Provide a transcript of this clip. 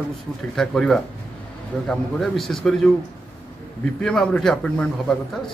ସବୁ ଠିକ୍ଠାକ୍ କରିବା କାମ କରିବା। ବିଶେଷ କରି ଯେଉଁ BPM ଆମର ଏଠି ଆପଏଣ୍ଟମେଣ୍ଟ ହେବା କଥା।